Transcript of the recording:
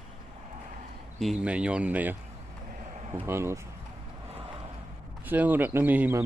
Ihmeen jonneja, kun halus seurata mihin mä.